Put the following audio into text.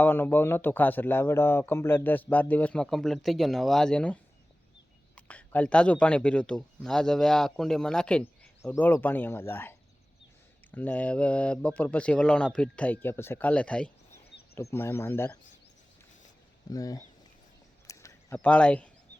ખાવાનું બહુ નહોતું ખાસ, એટલે હવે કમ્પ્લીટ 10-12 દિવસમાં કમ્પ્લીટ થઈ ગયો ને. હવે આજ એનું કાલે તાજું પાણી ભર્યું હતું, આજ હવે આ કુંડીમાં નાખીને હવે ડોળું પાણી એમાં જાય. અને હવે બપોર પછી વલોણા ફીટ થાય કે પછી કાલે થાય, ટૂંકમાં એમાં અંદર. અને આ પાળાઈ.